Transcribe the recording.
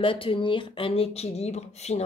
Maintenir un équilibre financier.